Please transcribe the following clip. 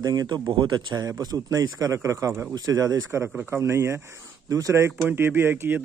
देंगे तो बहुत अच्छा है। बस उतना ही इसका रख रखाव है, उससे ज़्यादा इसका रख रखाव नहीं है। दूसरा एक पॉइंट ये भी है कि ये।